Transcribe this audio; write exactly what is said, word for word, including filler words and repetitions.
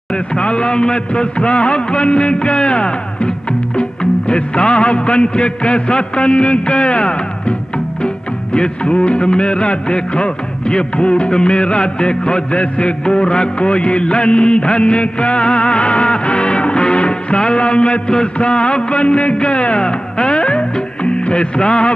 साला मैं तो साहब बन गया, ए साहब बन के कैसा तन गया। ये सूट मेरा देखो, ये बूट मेरा देखो, जैसे गोरा कोई लंदन का। साला मैं तो साहब बन गया, है? ए साहब।